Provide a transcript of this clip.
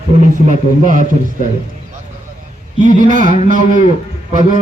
Police ಇಲಾಖೆಯಿಂದ ಆಚರಿಸ್ತಾ ಇದೆ. ಈ ದಿನ ನಾವು.